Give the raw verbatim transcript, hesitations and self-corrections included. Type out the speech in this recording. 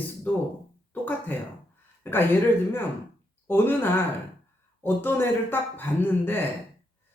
도 똑같아요. 그러니까 예를 들면 어느 날 어떤 애를 딱 봤는데.